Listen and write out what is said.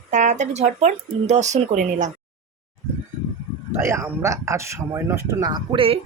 তাড়াতাড়ি ঝটপট দর্শন করে নিলাম। তাই আমরা আর সময় নষ্ট না করে।